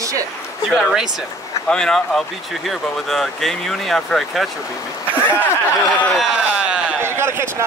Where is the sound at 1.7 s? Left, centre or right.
Centre.